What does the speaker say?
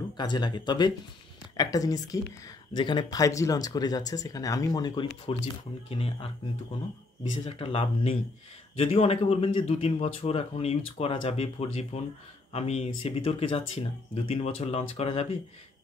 কাজে লাগে। তবে একটা জিনিস কি, যেখানে 5G launch করে যাচ্ছে সেখানে আমি মনে করি 4G phone কিনে আর কিন্তু কোনো বিশেষ একটা লাভ নেই। যদিও অনেকে বলবেন যে 2-3 বছর এখন ইউজ করা যাবে 4G phone, আমি সে বিতর্কে যাচ্ছি না। 2-3 বছর লঞ্চ করা যাবে।